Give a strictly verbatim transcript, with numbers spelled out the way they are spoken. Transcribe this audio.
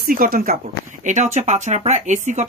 AC cotton কাপড়, এটা হচ্ছে পাঁচ আপনারা এসি কটন।